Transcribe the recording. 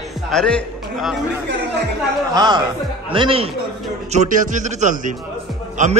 अरे हा, नाही नाही, छोटी असली तरी चालतील. आमिर.